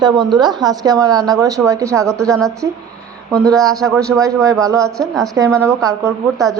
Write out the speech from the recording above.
বন্ধুরা, আজকে আমার রান্নাঘরে সবাইকে স্বাগত জানাচ্ছি। বন্ধুরা, আশা করি সবাই সবাই ভালো আছেন। আজকে আমি বানাবো কারকলপুর। তার